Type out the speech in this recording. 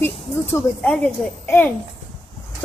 YouTube, it's ended. End.